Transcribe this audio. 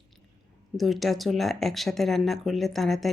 দুইটা চুলা একসাথে রান্না করলে তাড়াতাড়ি।